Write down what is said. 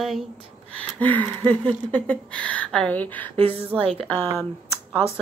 All right, this is like also.